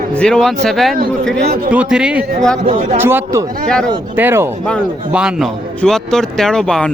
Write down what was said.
01723 74 13 52, 74 13 52।